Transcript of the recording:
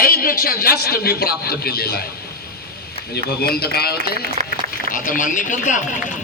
पेक्षा जास्त मी प्राप्त केलेला आहे. म्हणजे भगवंत काय होते आता मान्य करता?